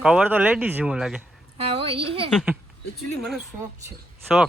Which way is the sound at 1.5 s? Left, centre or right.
Centre.